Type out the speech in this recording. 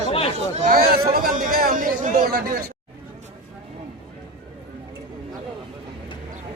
Slogan দিকে আপনি উল্টো পাল্টা।